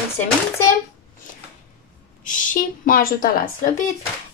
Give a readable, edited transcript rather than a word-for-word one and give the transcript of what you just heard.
Semințe și m-a ajutat la slăbit.